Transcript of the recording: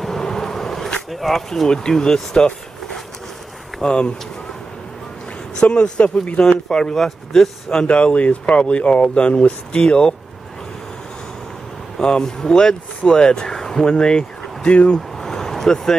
They often would do this stuff. Some of the stuff would be done in fiberglass, but this undoubtedly is probably all done with steel. Lead sled, when they do the thing.